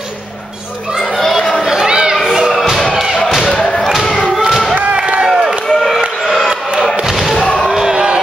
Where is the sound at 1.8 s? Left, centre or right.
Centre.